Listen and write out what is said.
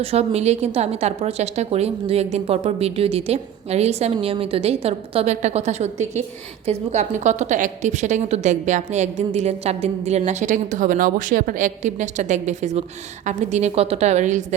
তো সব মিলিয়ে কিন্তু আমি তারপরও চেষ্টা করি দু একদিন পরপর ভিডিও দিতে। রিলস আমি নিয়মিত দিই। তবে একটা কথা সত্যি কি, ফেসবুক আপনি কতটা অ্যাক্টিভ সেটা কিন্তু দেখবে। আপনি একদিন দিলেন, 4 দিন দিলেন না, সেটা কিন্তু হবে না। অবশ্যই আপনার অ্যাক্টিভনেসটা দেখবে ফেসবুক, আপনি দিনে কতটা রিলস।